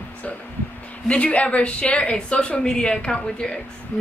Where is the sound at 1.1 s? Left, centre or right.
Left.